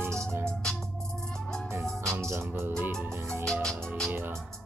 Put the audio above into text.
And I'm done believing, yeah.